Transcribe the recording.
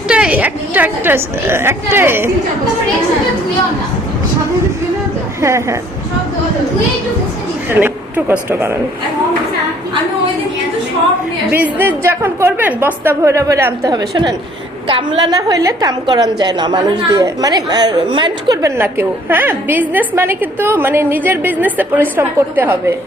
একটাই, একটা একটা একটাই। হ্যাঁ হ্যাঁ, একটু কষ্ট করেন। আমি ওই দিন কিন্তু সব নিয়ে বিজনেস যখন করবেন বস্তা ভরে ভরে আনতে হবে। শোনেন, কামলা না হইলে কাম করান যায় না মানুষ দিয়ে, মানে মাইন্ড করবেন না কেউ। হ্যাঁ, বিজনেস মানে কিন্তু মানে নিজের বিজনেসে পরিশ্রম করতে হবে।